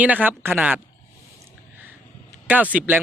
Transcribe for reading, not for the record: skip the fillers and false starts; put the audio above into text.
นี้นะครับขนาด 90 แรง